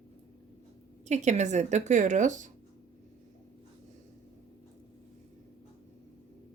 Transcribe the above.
Kekimizi döküyoruz.